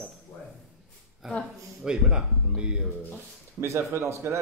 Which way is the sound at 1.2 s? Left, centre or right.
Centre.